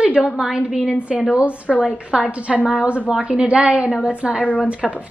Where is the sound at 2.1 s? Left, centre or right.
Centre.